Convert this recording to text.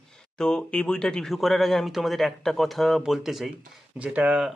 তো এই বইটা রিভিউ করার আগে আমি তোমাদের একটা কথা বলতে চাই, যেটা